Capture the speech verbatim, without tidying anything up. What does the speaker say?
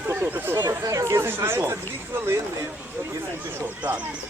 Кисень пішов. Дві хвилини. Кисень пішов, так.